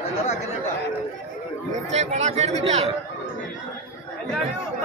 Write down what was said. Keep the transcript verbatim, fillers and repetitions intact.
തീർച്ചയായും കൊളാക്കരുതിട്ടാ.